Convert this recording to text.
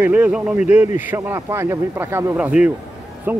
Beleza é o nome dele, chama na página, vem pra cá, meu Brasil. São